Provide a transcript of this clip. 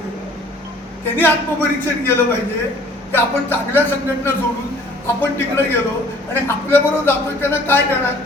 त्यांनी आत्मपरीक्षण केलं पाहिजे की आपण चांगल्या संघटना सोडून आपण तिकडे गेलो आणि आपल्याबरोबर जातोय त्यांना काय देणार?